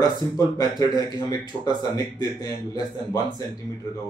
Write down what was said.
बड़ा simple method है कि हम एक छोटा सा निक देते हैं जो less than 1 centimetre का।